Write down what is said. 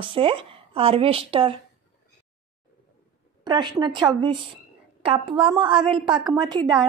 આવશે હાર્વેસ્ટર. પ્રશ્ન 26, કાપવામાં આવેલ પાકમાંથી દાણા.